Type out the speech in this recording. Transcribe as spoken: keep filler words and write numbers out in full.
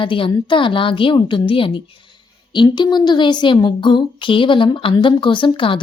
అది అంతా అలాగే ఉంటుంది అని. ఇంటి ముందు వేసే ముగ్గు కేవలం అందం కోసం కాదు.